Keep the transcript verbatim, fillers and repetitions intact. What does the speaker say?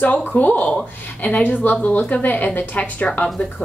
So cool. And I just love the look of it and the texture of the